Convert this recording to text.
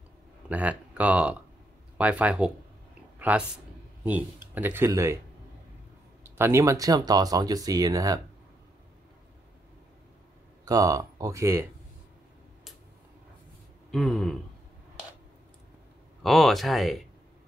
นะฮะ ก็ Wi-Fi 6 plus นี่มันจะขึ้นเลย ตอนนี้มันเชื่อมต่อ 2.4 นะครับ ก็โอเค โอ้ใช่